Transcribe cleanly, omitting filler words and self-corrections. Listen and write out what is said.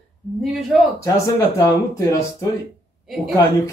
Ntibishoboka. Cyangwa se ngataha ngutera story ukanyuka.